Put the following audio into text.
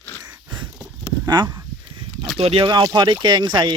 เอาตัวเดียวก็เอาพอได้แกงใส่